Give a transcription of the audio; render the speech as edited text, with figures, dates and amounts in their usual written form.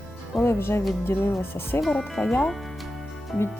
Коли вже відділилася сиворотка, я